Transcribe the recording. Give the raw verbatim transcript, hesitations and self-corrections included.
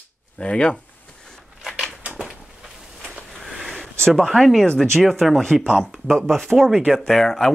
There you go. So behind me is the geothermal heat pump, but before we get there, I